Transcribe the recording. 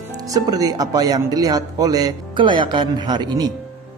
Seperti apa yang dilihat oleh kelayakan hari ini.